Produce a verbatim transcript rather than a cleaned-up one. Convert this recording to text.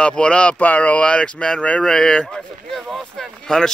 Up, what up, Pyro Addicts, man? Ray Ray here. All right, so you guys all stand here.